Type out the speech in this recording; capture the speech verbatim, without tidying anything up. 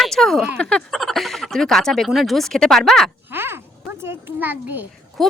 আছো? তুমি কাঁচা বেগুনের জুস খেতে পারবা? হ্যাঁ, খুব লাগে। খুব।